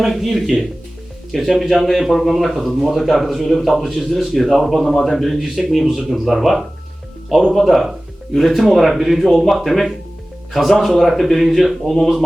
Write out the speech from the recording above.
Demek değil ki. Geçen bir canlı yayın programına katıldım. Oradaki arkadaş öyle bir tablo çizdiniz ki dedi, Avrupa'da madem birinciysek niye bu sıkıntılar var? Avrupa'da üretim olarak birinci olmak demek, kazanç olarak da birinci olmamız.